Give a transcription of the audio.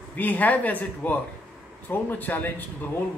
We have, as it were, thrown a challenge to the whole